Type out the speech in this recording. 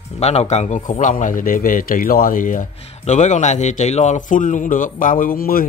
Bác nào cần con khủng long này thì để về trị loa thì đối với con này thì trị loa full luôn cũng được, 30 40.